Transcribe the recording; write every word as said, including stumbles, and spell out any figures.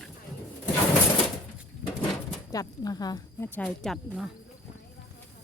จัดนะคะแม่ชัยจัดเนาะ